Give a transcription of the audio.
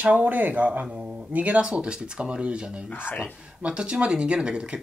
シャオレイが逃げ出そうとして捕まるじゃないですか。はい。まあ、途中まで逃げるんだけど、結